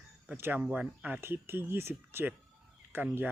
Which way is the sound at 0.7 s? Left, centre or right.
Right.